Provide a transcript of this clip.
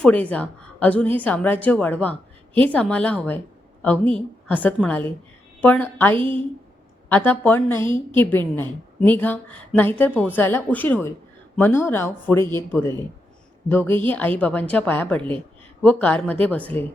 पुढे जा, अजून हे साम्राज्य वाढवा, हेच आम्हाला हवंय. अवनी हसत म्हणाली. पण आई. आता पण नाही की बिण नाही, निघा, नाहीतर पोहोचायला उशीर होईल. मनोहरराव पुढे येत बोलले. दोघेही आईबाबांच्या पाया पडले व कारमध्ये बसले.